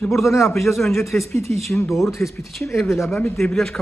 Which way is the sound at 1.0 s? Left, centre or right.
Left.